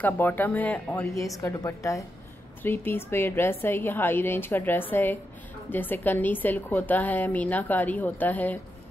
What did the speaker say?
का बॉटम है और ये इसका दुपट्टा है। 3 पीस पे ये ड्रेस है। ये हाई रेंज का ड्रेस है, जैसे कन्नी सिल्क होता है, मीनाकारी होता है।